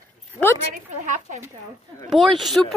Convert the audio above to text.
What? Ready for the halftime show. Board super.